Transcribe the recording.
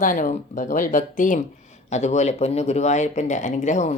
സമാധാനവും ഭഗവത് ഭക്തിയും അതുപോലെ പൊന്നു ഗുരുവായൂരപ്പന്റെ അനുഗ്രഹവും.